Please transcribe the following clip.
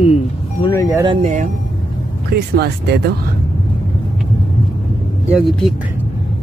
문을 열었네요. 크리스마스 때도. 여기.